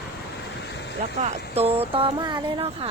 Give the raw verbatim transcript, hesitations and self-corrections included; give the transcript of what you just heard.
แล้วก็โตต่อมาเลยเนาะค่ะ